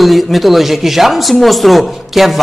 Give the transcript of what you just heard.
metodologia que já se mostrou que é